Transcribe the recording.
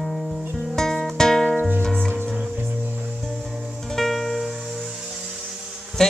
(no speech)